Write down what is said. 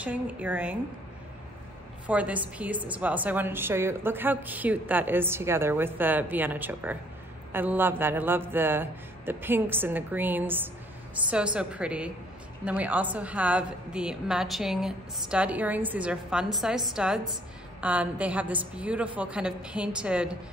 Earring for this piece as well. So I wanted to show you, look how cute that is together with the Vienna choker. I love that. I love the pinks and the greens. So, so pretty. And then we also have the matching stud earrings. These are fun size studs. They have this beautiful kind of painted